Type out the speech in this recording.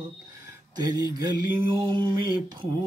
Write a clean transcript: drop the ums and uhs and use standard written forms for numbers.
तेरी गलियों में फूल।